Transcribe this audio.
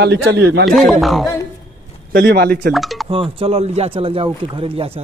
मालिक चलिए, मालिक चलिए, चलिए मालिक चलिए। हाँ चलो लिया चल जाओ के घरे लिया चल।